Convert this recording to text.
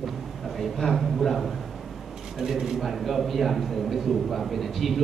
ศักยภาพของเรา และในปัจจุบันก็พยายามเสริมไปสู่ความเป็นอาชีพ